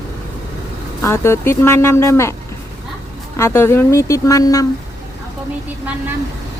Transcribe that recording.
เอาตัวติดมันนำได้ไหม เอาตัวที่มันมีติดมันนำ เอาก็มีติดมันนำ.